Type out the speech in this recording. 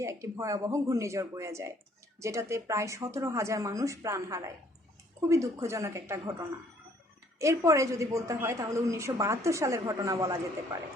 একটি ভয়াবহ ঘূর্ণিঝড় বয়ে যায়, যেটাতে প্রায় 17,000 মানুষ প্রাণ হারায়। খুবই দুঃখজনক একটা ঘটনা। এরপরে যদি বলতে হয় তাহলে 1972 সালের ঘটনা বলা যেতে পারে।